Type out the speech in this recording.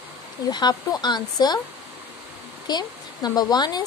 You have to answer. Okay, number 1 is